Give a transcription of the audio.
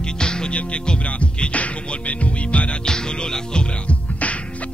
Que yo soy el que cobra, que yo como el menú y para ti solo la sobra.